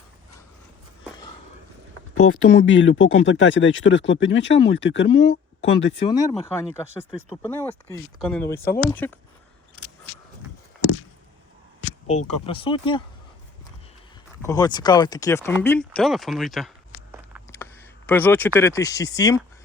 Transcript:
По автомобілю по комплектації йде 4 склопідіймача, мультикермо, кондиціонер, механіка 6-ступенева, такий тканиновий салончик. Полка присутня. Кого цікавить такий автомобіль, телефонуйте. Peugeot 4007.